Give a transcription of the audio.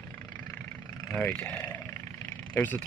All right, there's the